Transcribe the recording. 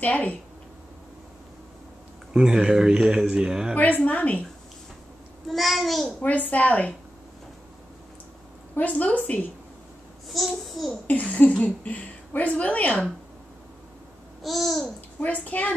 Daddy? There he is, yeah. Where's Mommy? Mommy. Where's Sally? Where's Lucy? Cece. Where's William? E. Where's Ken?